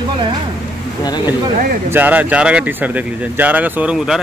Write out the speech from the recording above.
Zara का T shirt देख लीजिए, जारा का शोरूम उधर।